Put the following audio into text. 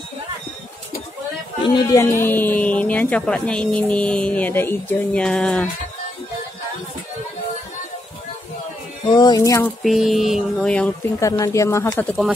Ini dia nih, ini yang coklatnya ini nih, ini ada hijaunya. Oh, ini yang pink. Oh, yang pink karena dia mahal 1,9.